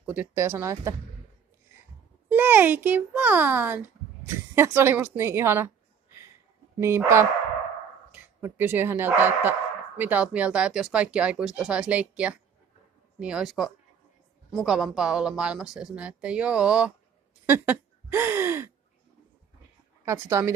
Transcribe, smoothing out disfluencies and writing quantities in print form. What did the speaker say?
Tyttö ja sanoi, että leiki vaan! Ja se oli musta niin ihana. Niinpä. Mä kysyin häneltä, että mitä oot mieltä, että jos kaikki aikuiset osais leikkiä, niin olisiko mukavampaa olla maailmassa? Ja sanoi, että joo. Katsotaan,